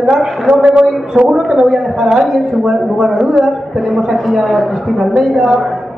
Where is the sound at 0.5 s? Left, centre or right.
Right; by 5.6 s centre.